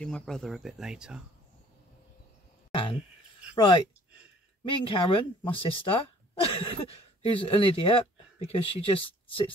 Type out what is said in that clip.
See my brother a bit later. And right, me and Karen, my sister, who's an idiot because she just sits